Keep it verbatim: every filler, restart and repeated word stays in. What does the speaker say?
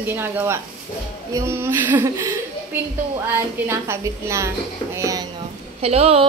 Ginagawa. Yung pintuan, kinakabit na. Ayan, oh. Hello!